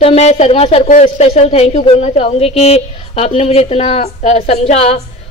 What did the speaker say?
तो मैं शर्मा सर को special thank you बोलना चाहूँगी कि आपने मुझे इतना समझा।